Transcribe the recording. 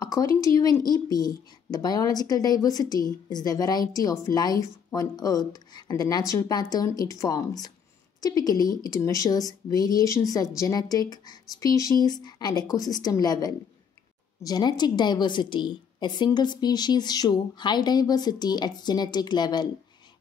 According to UNEP, the biological diversity is the variety of life on Earth and the natural pattern it forms. Typically, it measures variations at genetic, species, and ecosystem level. Genetic diversity. A single species shows high diversity at genetic level.